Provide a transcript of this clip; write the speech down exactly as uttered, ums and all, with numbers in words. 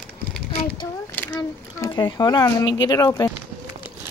I don't want to. Okay, hold on. Let me get it open.